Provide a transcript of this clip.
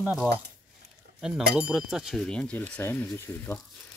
ན་རོ། ཨ་ནི་ནང་ལོགས་པུ་ར་རྩྭ་ཆགས་རེད། ཡང་རྗེས་ལ་ཟ་ཡ་མི་དགོས་ཆགས་རེད་དོ།